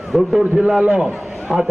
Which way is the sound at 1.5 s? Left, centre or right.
Centre.